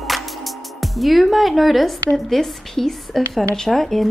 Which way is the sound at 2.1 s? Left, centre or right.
Centre.